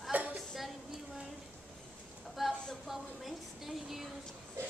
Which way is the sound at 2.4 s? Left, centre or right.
Centre.